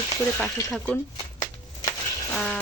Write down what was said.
করে পাশে থাকুন।